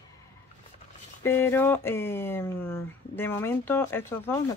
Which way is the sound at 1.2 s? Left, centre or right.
Centre.